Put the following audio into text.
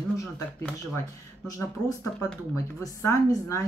Не нужно так переживать. Нужно просто подумать. Вы сами знаете.